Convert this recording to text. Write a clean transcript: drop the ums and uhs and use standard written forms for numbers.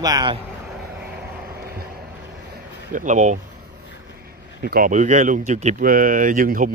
La rất là buồn. Cò bự ghê luôn, chưa kịp dương thun.